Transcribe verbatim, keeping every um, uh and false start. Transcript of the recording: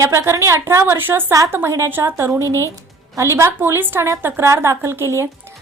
या प्रकरणी अठरा वर्ष सात महिन्याच्या तरुणीने अलिबाग पोलीस ठाण्यात तक्रार दाखल केली आहे.